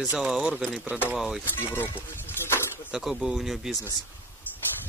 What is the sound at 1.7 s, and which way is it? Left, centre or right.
Speech, right.